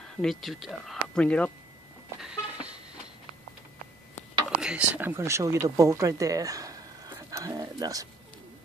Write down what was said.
Need to bring it up. Okay, so I'm going to show you the bolt right there. That's.